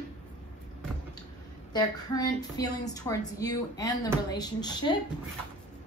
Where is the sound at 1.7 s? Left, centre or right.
Centre.